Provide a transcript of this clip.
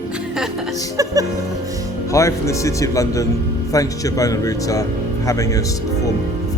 Hi from the City of London. Thanks to Czerwona Ruta for having us to perform.